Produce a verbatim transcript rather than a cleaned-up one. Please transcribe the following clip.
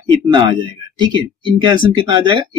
इतना आ जाएगा, ठीक है। इनका L C M कितना आ जाएगा?